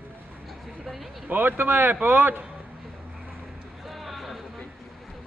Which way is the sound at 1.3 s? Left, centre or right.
Right.